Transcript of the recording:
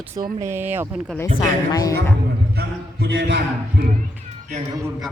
โทรมแล้วเพิ่นก็เลยสร้างใหม่ค่ะ ทั้งผู้ใหญ่บ้านแจ้งทั้งคุณครับ